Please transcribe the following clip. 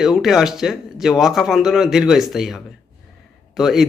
উঠে আসছে যে ওয়াকফ আন্দোলন দীর্ঘস্থায়ী হবে। তো এই